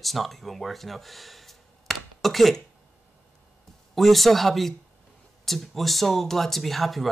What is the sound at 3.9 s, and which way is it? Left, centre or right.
Speech, centre.